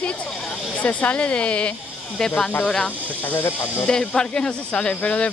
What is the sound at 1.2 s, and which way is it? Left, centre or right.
Speech, left.